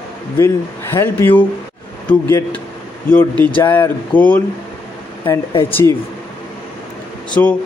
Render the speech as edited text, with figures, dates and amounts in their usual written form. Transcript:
will help you to get your desired goal and achieve. So